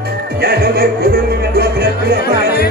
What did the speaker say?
Ya, nomor punggung 12 pula.